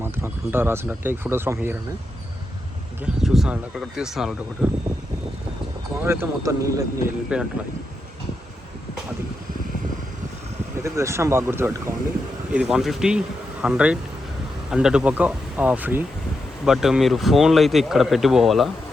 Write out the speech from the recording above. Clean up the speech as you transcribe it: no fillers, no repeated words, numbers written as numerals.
మాత్రం అక్కడ ఉంటారు రాసింటారు, take photos from here అని. ఓకే, చూస్తున్నాను, అక్కడ తీస్తున్నారు ఒకటి. కోనర్ అయితే మొత్తం నీళ్ళు అయితే వెళ్ళిపోయినట్టున్నాయి. అది అయితే దర్శనం బాగా గుర్తుపెట్టుకోండి. ఇది 150, 100 అండ్ అటు పక్క ఫ్రీ. బట్ మీరు ఫోన్లో అయితే ఇక్కడ పెట్టిపోవాలా.